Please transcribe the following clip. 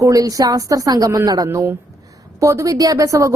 സ്കൂളിൽ ശാസ്ത്ര സംഗമം നടന്നു. പൊതുവിദ്യാഭ്യാസ വകുപ്പ്.